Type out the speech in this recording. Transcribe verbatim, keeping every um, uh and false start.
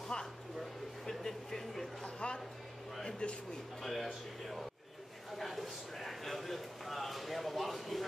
Hot, with the ginger, hot and the sweet. I might ask you again. I got distracted. Now, this, uh, we have a lot of people.